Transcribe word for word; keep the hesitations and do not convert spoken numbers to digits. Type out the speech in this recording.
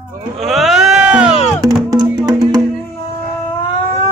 Oh.